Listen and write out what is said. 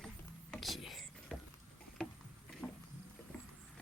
โอเค